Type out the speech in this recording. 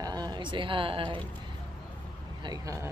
Hi, say hi. Hi, hi.